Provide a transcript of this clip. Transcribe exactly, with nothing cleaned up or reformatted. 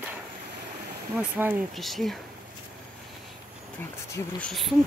Мы с вами пришли. Так, тут я брошу сумку.